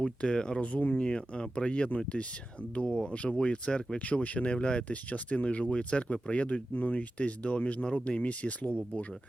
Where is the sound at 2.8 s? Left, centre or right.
Centre.